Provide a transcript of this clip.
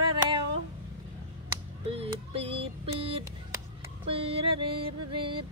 เร็ว ปืด ปืด ปืด ปืด ปืด ปืด